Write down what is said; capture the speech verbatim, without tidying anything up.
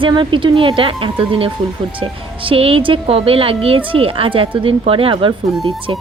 যে আমার পিটুনিয়াটা এতদিনে ফুল ফুটছে, সেই যে কবে লাগিয়েছি, আজ এতদিন পরে আবার ফুল দিচ্ছে।